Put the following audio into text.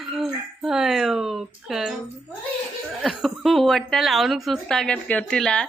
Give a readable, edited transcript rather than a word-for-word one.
ಅಯ್ಯೋ, ಒಟ್ಟಲ್ಲಿ ಅವನಿಗೆ ಸುಸ್ತಾಗತ್ತೆ ಗೊತ್ತಿಲ್ಲ.